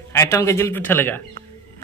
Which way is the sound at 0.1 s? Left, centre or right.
Centre.